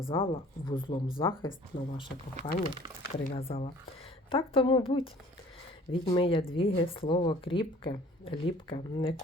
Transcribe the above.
Вузлом захист на ваше кохання прив'язала. Так тому будь. Відьми Ядвіги слово кріпке, ліпке, не.